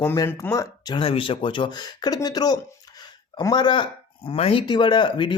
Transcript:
કોમેન્ટમાં જણાવી શકો છો. ખેડૂત મિત્રો, અમારા માહિતીવાળા વિડીયો.